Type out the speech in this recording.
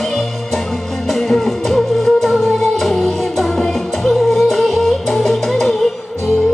गुनगुना रहे हैं भंवर, खिल रहे हैं कली कली।